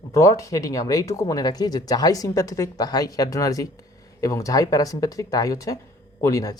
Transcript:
Broad হেডিংয়ে আমরা এইটুকু মনে রাখি যে যাহাই সিম্প্যাথেটিক তাহাই অ্যাড্রেনার্জিক এবং যাহাই প্যারাসিম্প্যাথেটিক তাহাই হচ্ছে কোলিনার্জিক।